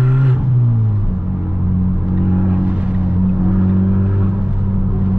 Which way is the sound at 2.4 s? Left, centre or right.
Right.